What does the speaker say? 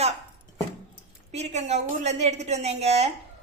பீர்க்கங்காய் ஊர்லேருந்து எடுத்துகிட்டு வந்தேங்க.